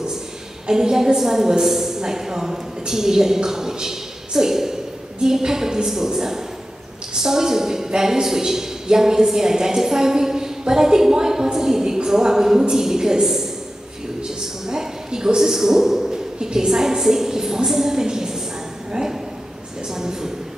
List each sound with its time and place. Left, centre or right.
0.7 s a woman's voice: centre